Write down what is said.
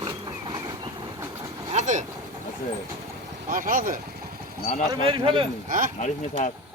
আছে। আছে। পাশ আছে। না না, থাক, হ্যাঁ? মারিস নি, থাক।